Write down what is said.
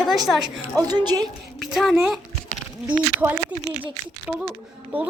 Arkadaşlar, az önce bir tuvalete girecektik. Dolu dolu.